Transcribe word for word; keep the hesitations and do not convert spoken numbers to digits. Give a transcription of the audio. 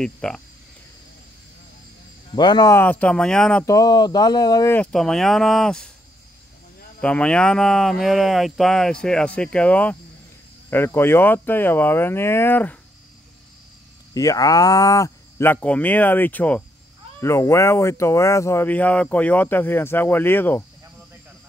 Bueno, hasta mañana todos. Dale, David, hasta mañana. Hasta mañana, mire, ahí está, así, así quedó. El coyote ya va a venir. Y, ah, la comida, bicho. Los huevos y todo eso, he fijado el coyote, fíjense, ha huelido.